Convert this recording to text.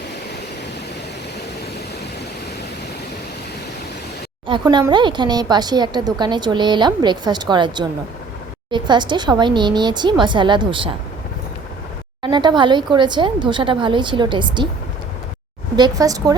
এখন আমরা এখানে পাশেই একটা দোকানে চলে এলাম ব্রেকফাস্ট করার জন্য। ব্রেকফাস্টে সবাই নিয়ে নিয়েছি মশালা ধোসা। রান্নাটা ভালোই করেছে, ধোসাটা ভালোই ছিল, টেস্টি। ব্রেকফাস্ট করে।